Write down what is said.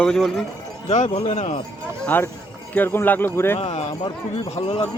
কিছু বলবি? জয় ভোলেনাথ। আর কিরকম লাগলো ঘুরে? হ্যাঁ, আমার খুবই ভালো লাগলো।